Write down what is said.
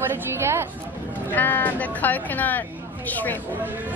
What did you get? The coconut shrimp.